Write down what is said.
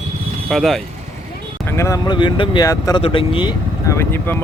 അപ്പം അതായി. അങ്ങനെ നമ്മൾ വീണ്ടും യാത്ര തുടങ്ങി. അപ്പം ഇനിയിപ്പം.